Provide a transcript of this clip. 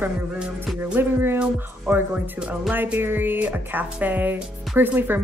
From your room to your living room, or going to a library, a cafe. Personally, for